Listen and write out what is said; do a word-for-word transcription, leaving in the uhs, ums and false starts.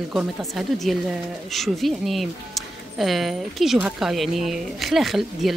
الكورميطات هادو ديال ال cheville، يعني آه كيجيو هكا يعني خلاخل ديال.